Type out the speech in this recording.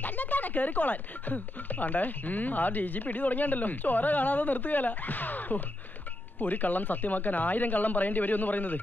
തന്നെ കേറിക്കോളാൻ. ആണ്ടേ, ആ DG പിടി തുടങ്ങിയണ്ടല്ലോ, ചോര കാണാതെ നിർത്തുകയല്ല. ഒരു കള്ളം സത്യമാക്കാൻ 1000 കള്ളം പറയേണ്ടി വരും എന്ന് പറയുന്നത്.